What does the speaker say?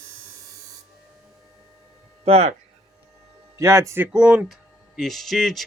Так, 5 секунд і щічка.